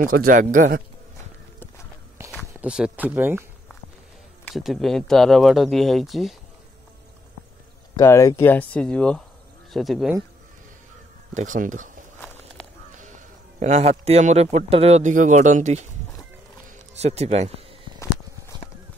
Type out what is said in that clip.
ଜାଗା ତ ସେଥିପାଇଁ ତାର ବାଡ଼ ଦିଆହେଇଛି, କାଳେ କିଏ ଆସିଯିବ ସେଥିପାଇଁ। ଦେଖନ୍ତୁ, କାହିଁକିନା ହାତୀ ଆମର ଏପଟରେ ଅଧିକ ଗଡ଼ନ୍ତି, ସେଥିପାଇଁ।